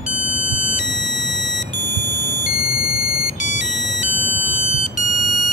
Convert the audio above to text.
(no speech)